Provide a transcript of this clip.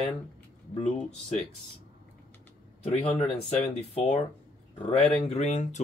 Blue 6. 374, red and green.